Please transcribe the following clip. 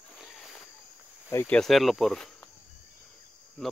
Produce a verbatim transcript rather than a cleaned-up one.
Hay que hacerlo por no.